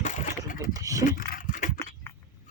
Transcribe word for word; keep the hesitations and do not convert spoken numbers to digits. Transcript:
Хочу робити ще.